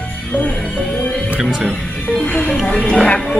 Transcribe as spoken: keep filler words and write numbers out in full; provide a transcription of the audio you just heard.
Creme.